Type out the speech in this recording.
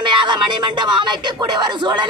மணிமண்டபம் அமைக்கக்கூடிய ஒரு சூழல்.